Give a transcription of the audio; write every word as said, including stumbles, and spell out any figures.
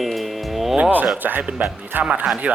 ห หนึ่งเสิร์ฟจะให้เป็นแบบนี้ ถ้ามาทานที่